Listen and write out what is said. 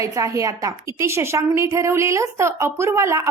आहे आता. इथे शशांकने ठरवलेलं असतं अपूर्वाला.